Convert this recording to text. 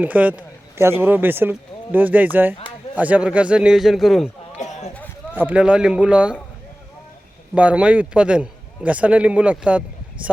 खत, त्याचबरोबर basal dose द्यायचा आहे. अशा प्रकारचं नियोजन करून आपल्याला लिंबूला बारमाही उत्पादन, घसाने लिंबू लागतात.